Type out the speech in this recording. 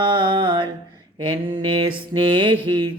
എന്നെ സ്നേഹി.